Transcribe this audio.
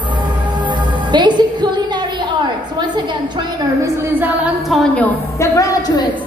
Basic Culinary Arts. Once again, trainer, Ms. Lizelle Antonio. The graduates.